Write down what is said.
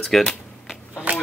That's good.